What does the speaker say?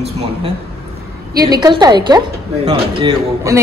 Small है। ये निकलता है क्या? हाँ, ये वो।